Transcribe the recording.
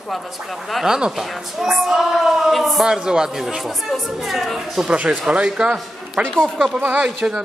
Wkładać, prawda? A no tak. Więc Bardzo ładnie wyszło. W sposób możemy. Tu proszę, jest kolejka. Palikówko, pomachajcie.